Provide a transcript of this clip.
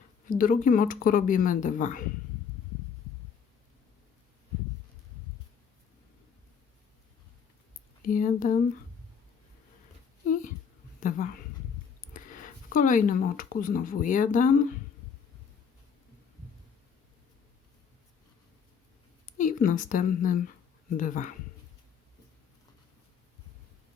W drugim oczku robimy 2. 1 i 2. W kolejnym oczku znowu 1 i w następnym 2.